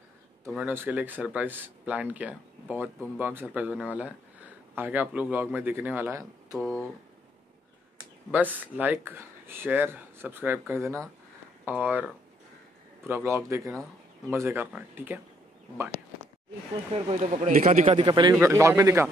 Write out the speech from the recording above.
तो मैंने उसके लिए एक सरप्राइज़ प्लान किया है, बहुत बम बम सरप्राइज़ होने वाला है, आगे आप लोग व्लॉग में दिखने वाला है। तो बस like share subscribe कर देना और पूरा व्लॉग देखना, मज़े करना, ठीक है? बाय। कोई तो पकड़ो। दिखा दिखा दिखा, पहले व्लॉग में दिखा।